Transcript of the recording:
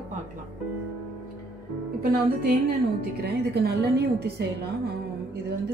பார்க்கலாம். இப்போ நான் வந்து தேங்காய் எண்ணெய் ஊற்றிக்கிறேன். இதுக்கு நல்லெண்ணெய் ஊற்றி செய்யலாம். இது வந்து